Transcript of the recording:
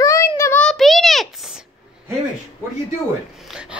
Throwing them all peanuts! Hamish, what are you doing?